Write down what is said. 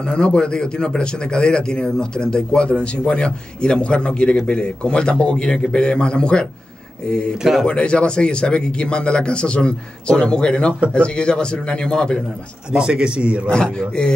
No, porque te digo, tiene una operación de cadera, tiene unos 34, 35 años y la mujer no quiere que pelee. Como él tampoco quiere que pelee más la mujer. Pero bueno, ella va a seguir, sabe que quien manda la casa son las mujeres, ¿no? Así que ella va a ser un año más, pero nada más. Dice que sí, Rodrigo.